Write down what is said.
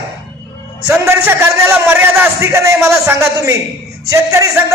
संघर्ष करण्याला मर्यादा असती का नाही, मला सांगा तुम्ही. शेतकरी संघ.